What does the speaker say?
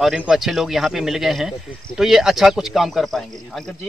और इनको अच्छे लोग यहाँ पे मिल गए हैं तो ये अच्छा कुछ काम कर पाएंगे। अंकल जी।